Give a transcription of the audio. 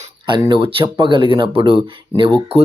అని నువ్వు చెప్పగలిగినప్పుడు నువ్వు.